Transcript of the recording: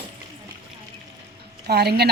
பாருங்க.